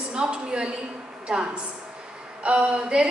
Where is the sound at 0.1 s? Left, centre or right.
Centre.